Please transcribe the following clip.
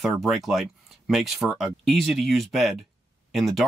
Third brake light makes for an easy to use bed in the dark.